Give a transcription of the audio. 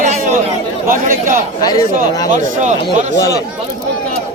1200 টাকা, 1200, 1200, 1200।